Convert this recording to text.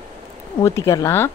ஊற்றிக்கிறலாம்.